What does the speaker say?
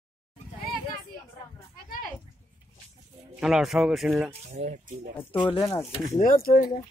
Ala sau ke sin le. To le na. Le to le.